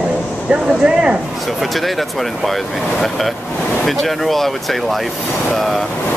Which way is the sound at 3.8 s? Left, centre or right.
Centre.